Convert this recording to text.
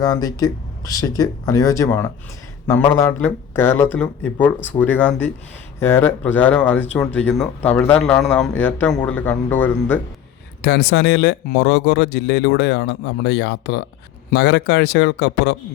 സൂര്യകാന്തിക്ക് കൃഷിക്ക് അനുയോജ്യമാണ്. നമ്മുടെ നാട്ടിലും കേരളത്തിലും ഇപ്പോൾ സൂര്യകാന്തി ഏറെ പ്രചാരം ആർജിച്ചുകൊണ്ടിരിക്കുന്നു. തമിഴ്നാട്ടിലാണ് നാം ഏറ്റവും കൂടുതൽ കണ്ടുവരുന്നത്. ടാൻസാനിയയിലെ മൊറോഗോറോ ജില്ലയിലൂടെയാണ് നമ്മുടെ യാത്ര. നഗരക്കാഴ്ചകൾക്കപ്പുറം.